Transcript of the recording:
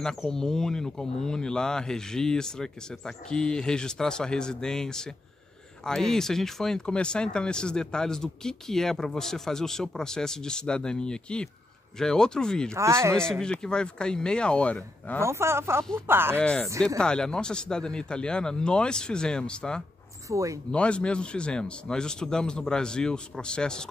Na Comune, no Comune lá, registra que você está aqui, registrar sua residência. Aí, se a gente for começar a entrar nesses detalhes do que é para você fazer o seu processo de cidadania aqui, já é outro vídeo, porque senão esse vídeo aqui vai ficar em meia hora. Tá? Vamos falar por partes. Detalhe, a nossa cidadania italiana nós fizemos, tá? Foi. Nós mesmos fizemos. Nós estudamos no Brasil os processos.